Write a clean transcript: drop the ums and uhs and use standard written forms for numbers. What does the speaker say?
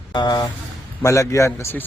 Malagyan kasi.